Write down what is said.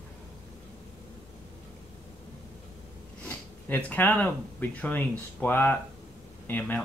It's kind of between Sprite and Mountain.